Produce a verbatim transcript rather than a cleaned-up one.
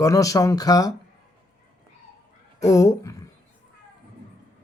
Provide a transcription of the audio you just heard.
গণসংখ্যা ও।